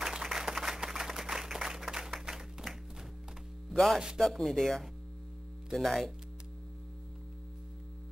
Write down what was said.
God stuck me there tonight.